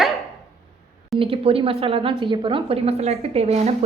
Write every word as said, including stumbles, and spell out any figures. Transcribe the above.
இன்றைக்கி பொரி மசாலா தான் செய்ய போகிறோம். பொரி மசாலாவுக்கு தேவையான.